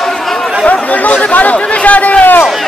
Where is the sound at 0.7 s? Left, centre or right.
Left.